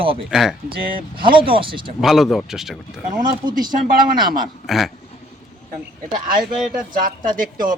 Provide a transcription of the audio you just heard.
হবে যে ভালো দেওয়ার চেষ্টা করতে। ভালো দেওয়ার চেষ্টা করতে হবে। কারণ ওনার প্রতিষ্ঠান বাড়া মানে আমার। কারণ এটা আয় ব্যয়, এটা জাতটা দেখতে হবে।